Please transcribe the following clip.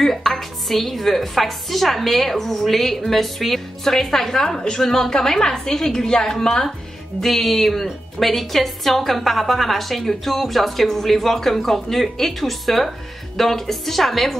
Active. Fait que si jamais vous voulez me suivre sur Instagram, je vous demande quand même assez régulièrement des questions comme par rapport à ma chaîne YouTube, genre ce que vous voulez voir comme contenu et tout ça. Donc si jamais vous